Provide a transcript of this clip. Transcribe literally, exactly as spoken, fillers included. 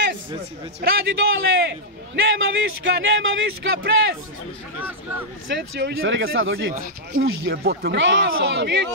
Radi dole! Nema viška, nema viška, pres! Seri ga sad, Ogi. Ujebote, Bravo, Mićo!